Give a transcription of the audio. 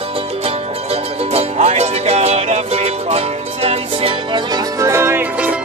I took out of me pocket 10 silver bright.